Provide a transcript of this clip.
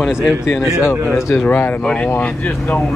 When it's empty and it's up and it's just riding on one. It just don't.